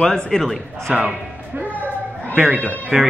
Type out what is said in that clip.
Was Italy. So, very good, very